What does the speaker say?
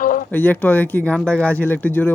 এই যে একটু আগে কি গানটা গাইছিল, একটু জোরে।